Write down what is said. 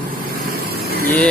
ये।